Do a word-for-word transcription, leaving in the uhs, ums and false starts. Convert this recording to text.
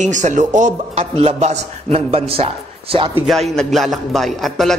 Sa loob at labas ng bansa. Si Ate Guy naglalakbay at talaga.